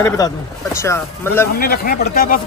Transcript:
पहले बता दूं। अच्छा, मतलब हमने रखना पड़ता है बस।